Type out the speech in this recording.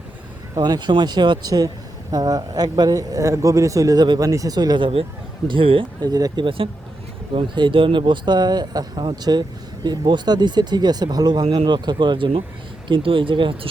অনেক সময় সে হচ্ছে একবারে গভীরে চলে যাবে বা নিচে চলে যাবে ঢেউয়ে, এই যে দেখতে পাচ্ছেন। এবং এই ধরনের বস্তা হচ্ছে, বস্তা দিচ্ছে ঠিক আছে ভালো ভাঙন রক্ষা করার জন্য, কিন্তু এই জায়গায় হচ্ছে।